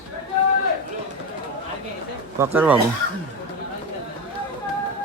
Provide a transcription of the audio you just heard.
पकड बाबू.